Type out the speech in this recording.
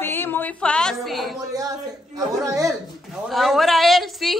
Sí, muy fácil. ¿Cómo le hace? Ahora él. Ahora él sí.